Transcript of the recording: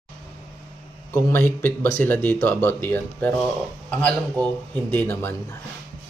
Kung mahigpit ba sila dito about diyan. Pero ang alam ko, hindi naman.